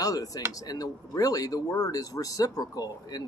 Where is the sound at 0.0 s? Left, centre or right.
Left.